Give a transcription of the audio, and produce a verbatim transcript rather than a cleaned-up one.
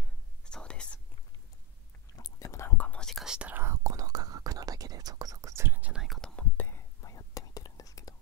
そうです。でもなんかもしかしたらこの価格のだけでゾクゾクするんじゃないかと思って、まあ、やってみてるんですけど。